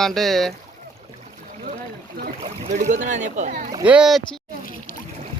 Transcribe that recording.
అంటే దొడ్డిపోతున్నా చెప్పు. ఏ.